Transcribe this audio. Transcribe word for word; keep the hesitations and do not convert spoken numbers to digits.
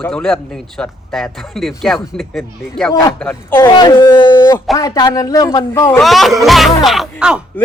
จงเลือกหนึ่งช็อตแต่ต้องดื่มแก้วคนอื่นหรือแก้วกลางตอน โอ้โห พระอาจารย์นั้นเริ่มมันเบ้า เอ้า